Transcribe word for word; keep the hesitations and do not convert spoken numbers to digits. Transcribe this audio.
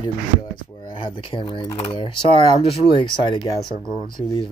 Didn't realize where I had the camera angle there. Sorry, I'm just really excited, guys. I'm going through these.